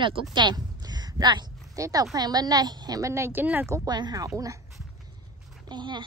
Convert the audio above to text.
Là cúc kèm. Rồi, tiếp tục hàng bên đây, hàng bên đây chính là cúc hoàng hậu nè. Đây ha.